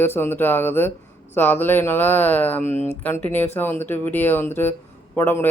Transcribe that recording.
Years வந்துட்டு ஆகுது. So அதில் என்னால் கண்டினியூஸாக வந்துட்டு வீடியோ வந்துட்டு போட முடியாது.